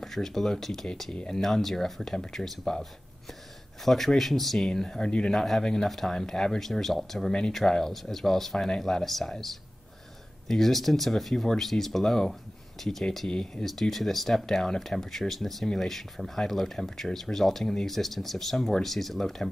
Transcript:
Temperatures below TKT and non-zero for temperatures above. The fluctuations seen are due to not having enough time to average the results over many trials as well as finite lattice size. The existence of a few vortices below TKT is due to the step down of temperatures in the simulation from high to low temperatures, resulting in the existence of some vortices at low temperatures.